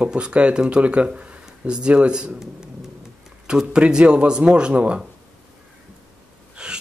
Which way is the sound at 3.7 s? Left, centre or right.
Centre.